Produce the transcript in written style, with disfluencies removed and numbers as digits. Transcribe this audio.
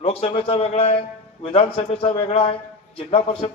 लोकसभेचा वेगळा आहे, विधानसभेचा वेगळा आहे, जिल्हा परिषद.